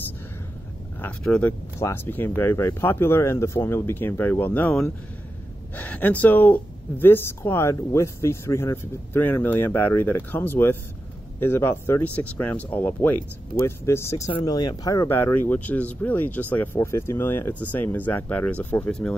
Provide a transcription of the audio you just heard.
After the class became very, very popular and the formula became very well known. And so this quad with the 300 milliamp battery that it comes with is about 36 grams all up weight. With this 600 milliamp Pyro battery, which is really just like a 450 milliamp, it's the same exact battery as a 450